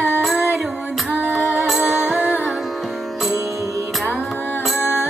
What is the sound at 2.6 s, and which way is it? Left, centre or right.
Music, centre.